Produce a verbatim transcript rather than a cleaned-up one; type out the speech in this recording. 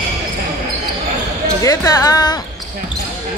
Get the, uh...